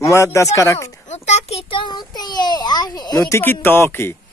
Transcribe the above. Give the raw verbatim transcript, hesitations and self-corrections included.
Uma das características. No TikTok não tem. No TikTok.